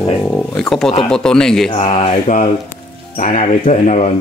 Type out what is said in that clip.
Oh, iku foto-fotone nggih. Ah, iku anak wedok.